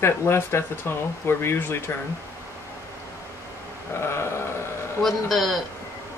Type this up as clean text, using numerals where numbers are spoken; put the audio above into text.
That left at the tunnel where we usually turn. Wouldn't the...